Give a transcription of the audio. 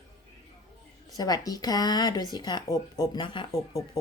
สวัสดีค่ะ ดูสิคะอบอบนะคะ อบอบ